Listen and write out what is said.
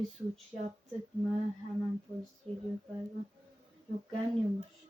Bir suç yaptık mı hemen polis geliyor galiba. Yok, gelmiyormuş.